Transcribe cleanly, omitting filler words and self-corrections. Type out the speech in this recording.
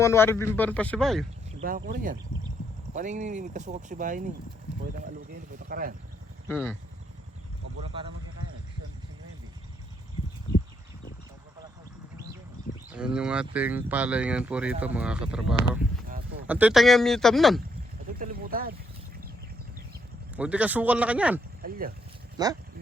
Wari bimban pasibayu. Iba ku rin yan. Paling ini, mikasukap sibayu ini. Pwede ang alugi ini, pwede karen. Pabura para magkakaya, 19. Ayan yung ating palay ngayon po rito, mga katrabaho. Ato. Antoy tangya mitamnan? Ato talibutad. O di kasukal na kanyan. Alya. Na?